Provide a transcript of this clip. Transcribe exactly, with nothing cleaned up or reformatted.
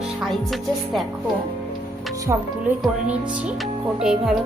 সাইজে জাস্ট দেখো, সবগুলোই করে নিচ্ছি। কোটে এইভাবে।